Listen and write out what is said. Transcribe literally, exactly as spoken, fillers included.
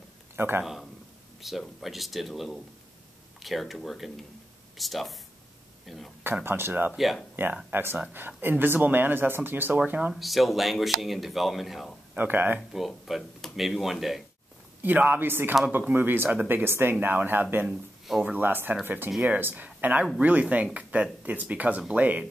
Okay. Um, so I just did a little character work and stuff, you know. Kind of punched it up. Yeah. Yeah, excellent. Invisible Man, is that something you're still working on? Still languishing in development hell. Okay. Well, but maybe one day. You know, obviously comic book movies are the biggest thing now and have been over the last ten or fifteen years. And I really think that it's because of Blade.